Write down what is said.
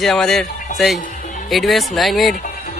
যে আমাদের সেই 8 বেস 9 মিড।